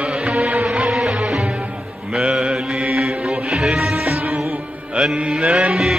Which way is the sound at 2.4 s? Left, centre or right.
Centre.